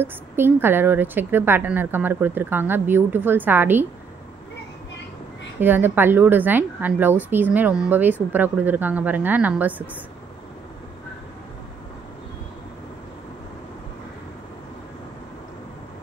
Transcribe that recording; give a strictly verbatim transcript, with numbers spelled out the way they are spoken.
Pink colour ஒரு checked pattern இருக்க மாதிரி கொடுத்துருக்காங்க. பியூட்டிஃபுல் சாரீ. இது வந்து பல்லு design and blouse பீஸுமே ரொம்பவே சூப்பராக கொடுத்துருக்காங்க பாருங்கள். Number six.